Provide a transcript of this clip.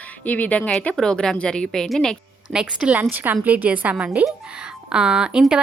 ఈ విధంగా అయితే ప్రోగ్రామ్ జరిగిపోయింది. Next lunch complete చేసామండి. ఇంతవరకు.